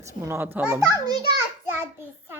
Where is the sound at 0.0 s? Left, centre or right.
Right.